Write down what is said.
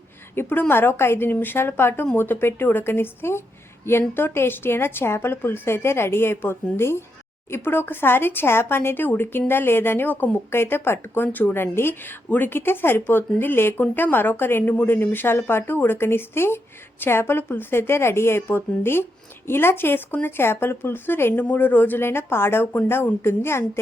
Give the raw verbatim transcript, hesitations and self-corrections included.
ఇప్పుడు మరొక ఐదు నిమిషాల పాటు మూత పెట్టి ఉడకనిస్తే ఎంతో టేస్టీ అయిన చేపల పులుసు అయితే రెడీ అయిపోతుంది. ఇప్పుడు ఒకసారి చేప అనేది ఉడికిందా లేదని ఒక ముక్క అయితే పట్టుకొని చూడండి. ఉడికితే సరిపోతుంది, లేకుంటే మరొక రెండు మూడు నిమిషాల పాటు ఉడకనిస్తే చేపల పులుసు అయితే రెడీ అయిపోతుంది. ఇలా చేసుకున్న చేపల పులుసు రెండు మూడు రోజులైనా పాడవకుండా ఉంటుంది. అంతే.